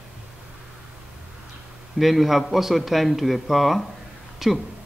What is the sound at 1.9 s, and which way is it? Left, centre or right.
A man's voice, centre.